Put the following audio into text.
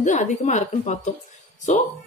அதிகமா இருக்குன்னு பார்த்தோம். ஸோ